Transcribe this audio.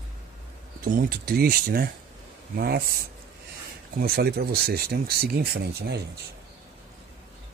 Tô muito triste, né? Mas, como eu falei pra vocês, temos que seguir em frente, né, gente?